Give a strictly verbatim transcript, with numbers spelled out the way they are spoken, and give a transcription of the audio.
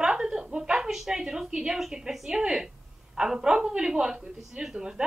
Правда, вот как вы считаете, русские девушки красивые? А вы пробовали водку? И ты сидишь, думаешь, да?